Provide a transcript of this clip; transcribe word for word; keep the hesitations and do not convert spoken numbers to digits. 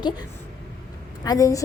അതിന്.